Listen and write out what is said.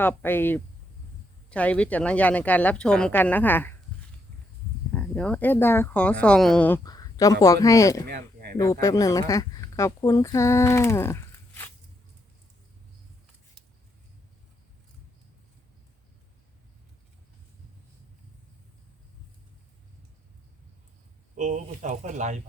ไป ใช้วิจารณญาณในการรับชมกันนะคะ เดี๋ยวเอ็ดดาขอส่องจอมปลวกให้ ดูแป๊บหนึ่งนะคะ ขอบคุณค่ะ โอ้ผู้สาวคนหลาย